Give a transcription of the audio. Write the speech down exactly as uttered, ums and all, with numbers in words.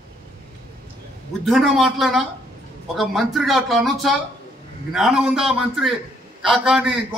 బుద్ధున్న మాటలేనా? ఒక మంత్రిగా అట్లా అనొచ్చా? జ్ఞానం ఉందా మంత్రి కాకాని?